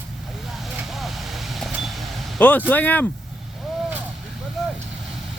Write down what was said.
โอ้ สวยงาม